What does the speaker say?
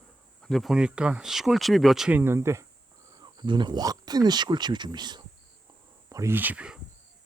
근데 보니까 시골집이 몇 채 있는데 눈에 확 띄는 시골집이 좀 있어. 바로 이 집이에요.